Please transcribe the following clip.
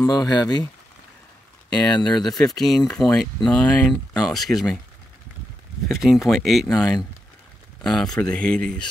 Heavy, and they're the 15.9, oh, excuse me, 15.89 for the Hades.